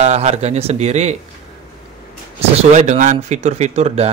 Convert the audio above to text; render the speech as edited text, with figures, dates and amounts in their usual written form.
Harganya sendiri sesuai dengan fitur-fitur dan